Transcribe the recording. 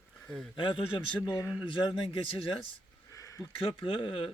Evet. Evet hocam, şimdi onun üzerinden geçeceğiz. Bu köprü.